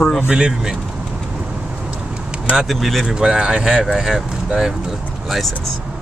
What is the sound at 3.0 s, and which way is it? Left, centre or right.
Speech, centre.